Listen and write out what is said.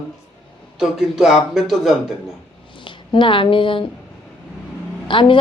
তো কিন্তু আপনি তো জানতেন না। না, আমি।